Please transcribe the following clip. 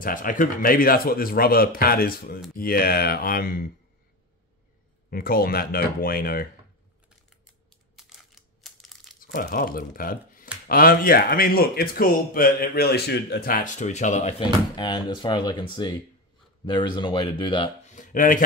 Attached. I could, maybe that's what this rubber pad is. Yeah, I'm calling that no bueno. It's quite a hard little pad. Yeah, I mean, look, it's cool, but it really should attach to each other, I think. And as far as I can see, there isn't a way to do that. In any case,